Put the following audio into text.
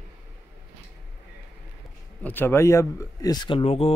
अच्छा भाई, अब इसका लोगो।